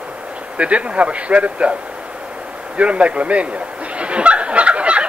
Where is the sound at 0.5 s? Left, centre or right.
Right.